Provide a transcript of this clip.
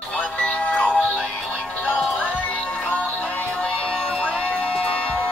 Let's go sailing. So let's go sailing.